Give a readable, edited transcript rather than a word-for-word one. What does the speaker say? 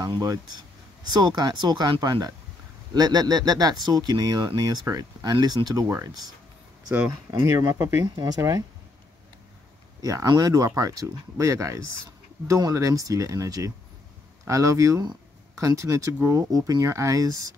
But soak on pan that. Let that soak in your spirit and listen to the words. So I'm here with my puppy. You want to say bye? Yeah, I'm gonna do a part 2. But yeah, guys, don't let them steal your energy. I love you. Continue to grow. Open your eyes.